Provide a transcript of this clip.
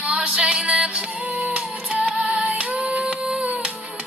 Може, й не плутаю.